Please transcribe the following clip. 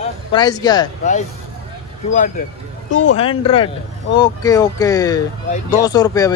Price क्या है? Price 200। 200। Okay okay, 200 रुपये।